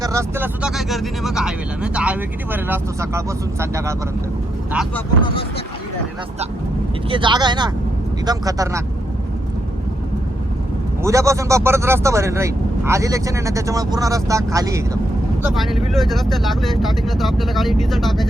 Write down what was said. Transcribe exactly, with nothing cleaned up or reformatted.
तर रस्त्याला सुद्धा काही गर्दी नाही बघा हायवेला, नाही तर हायवे किती भरेला असतो सकाळपासून संध्याकाळपर्यंत. आज बा पूर्ण रस्ता खाली झाले रस्ता, इतकी जागा आहे ना एकदम खतरनाक. उद्यापासून बा परत रस्ता भरेल राहील. आज इलेक्शन आहे ना, त्याच्यामुळे पूर्ण रस्ता खाली आहे एकदम. फायनल बिलो रस्त्याला लागलोय स्टार्टिंगला, तर आपल्याला गाडी डिझेल टाकायचं.